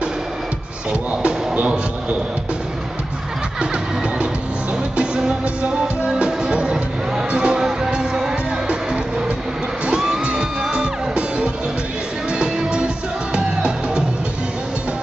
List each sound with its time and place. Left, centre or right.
1.2 s speech: right
4.9 s music: centre